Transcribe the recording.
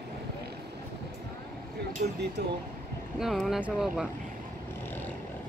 Gold dito oh. No, nasa baba.